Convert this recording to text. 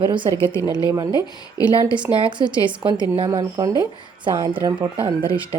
ఎవరు సరిగ్గా తినలేమండి. ఇలాంటి స్నాక్స్ చేసుకొని తిన్నామనుకోండి, సాయంత్రం పూట అందరూ ఇష్టంగా.